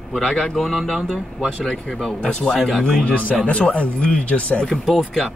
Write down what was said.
What I got going on down there? Why should I care about what she got going on down there? That's what I literally just said. That's what I literally just said. We can both got